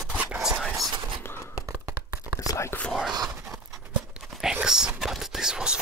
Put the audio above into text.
That's nice. It's like 4X, but this was.